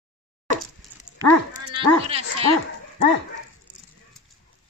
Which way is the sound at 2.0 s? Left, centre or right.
Centre.